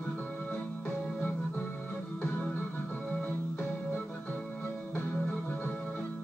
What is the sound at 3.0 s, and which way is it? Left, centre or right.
Organ, centre.